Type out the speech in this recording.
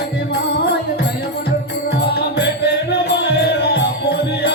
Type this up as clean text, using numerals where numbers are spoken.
माय तय पंढरपुरा. भेटेन मायरा.